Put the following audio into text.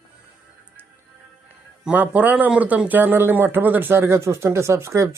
మా పురాణామృతం ఛానల్ని మొట్టమొదటిసారిగా చూస్తుంటే సబ్స్క్రైబ్.